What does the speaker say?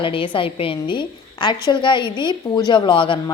Days అయిపోయింది. యాక్చువల్గా ఇది పూజ వ్లాగ్ అనమాట.